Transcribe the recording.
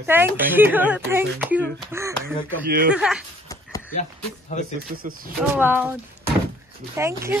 Thank you, thank you. Thank you. Yeah, please have a seat. Oh wow. Thank you.